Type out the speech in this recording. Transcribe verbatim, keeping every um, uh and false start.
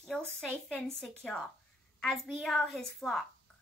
Feel safe and secure, as we are his flock.